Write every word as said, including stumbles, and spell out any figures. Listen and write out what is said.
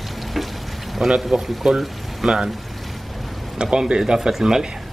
ونطبخ الكل معا. نقوم بإضافة الملح.